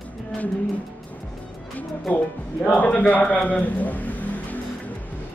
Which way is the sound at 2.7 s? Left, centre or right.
Left.